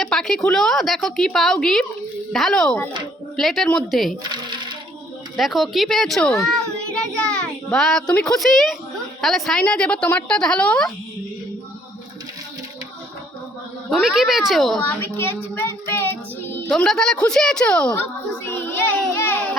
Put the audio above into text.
পাখি খুলো, দেখো কি পাও গিফট, ঢালো প্লেটের মধ্যে, দেখো কি পেয়েছো। বা তুমি খুশি? তাহলে সাইনা এবার তোমারটা ঢালো। তুমি কি পেয়েছো? আমি কেচ পেন পেয়েছি। তোমরা তাহলে খুশি আছো? খুব খুশি।